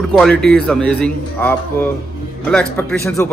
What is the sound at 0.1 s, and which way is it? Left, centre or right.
A man's voice, centre.